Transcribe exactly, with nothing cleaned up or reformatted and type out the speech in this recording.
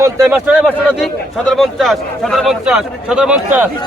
পঞ্চাশ master master দি সতেরো পঞ্চাশ, সতেরো পঞ্চাশ, সতেরো পঞ্চাশ।